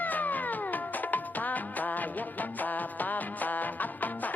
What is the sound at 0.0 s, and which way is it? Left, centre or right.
Music, left.